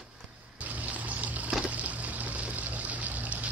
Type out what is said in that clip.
(no speech)